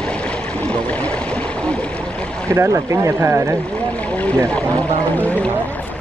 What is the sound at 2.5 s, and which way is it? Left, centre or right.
Speech, right.